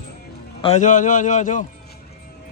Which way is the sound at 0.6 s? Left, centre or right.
Left.